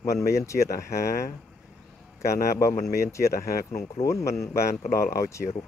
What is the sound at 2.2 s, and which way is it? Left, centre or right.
Speech, left.